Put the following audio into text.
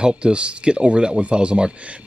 Helped us get over that 1,000 mark.